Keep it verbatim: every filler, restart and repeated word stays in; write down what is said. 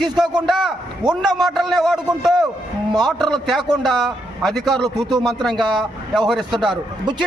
తీసుకోకుండా ఉన్న మోటార్లనే వాడుకుంటూ మోటార్లు తేకుండా అధికారులు తూతూ మంత్రంగా వ్యవహరిస్తున్నారు. బుచ్చి.